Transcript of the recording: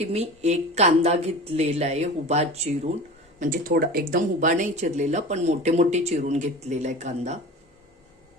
मी एक कांदा घेतलेला आहे उभा चिरून, म्हणजे थोडा एकदम उभा नाही चिरलेला, पण मोठे मोठे चिरून घेतलेला आहे कांदा.